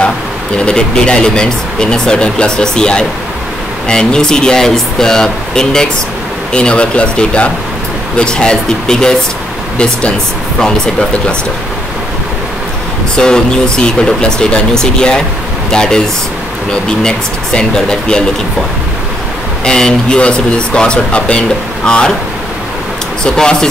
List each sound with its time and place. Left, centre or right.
0.7 s speech: centre
13.1 s speech: centre
19.6 s speech: centre
23.2 s speech: centre